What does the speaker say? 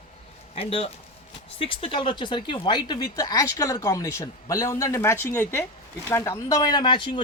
And sixth colour వచ్చేసరికి white with ash colour combination. భలే ఉందండి మ్యాచింగ్ అయితే. ఇట్లాంటి అందమైన మ్యాచింగ్.